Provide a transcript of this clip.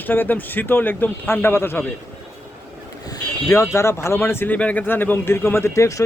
হবে একদম শীতল, একদম ঠান্ডা বাতাস হবে। ভিউয়ার্স, যারা ভালো মানের সিলিং ফ্যান কিনতে চান এবং দীর্ঘমেয়াদী টেকসই।